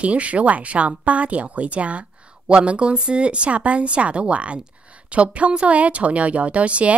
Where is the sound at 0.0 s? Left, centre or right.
Right.